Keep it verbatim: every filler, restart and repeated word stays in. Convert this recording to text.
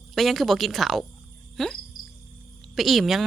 เป็นหยังคือบ่กินข้าวหึไปอิ่มยัง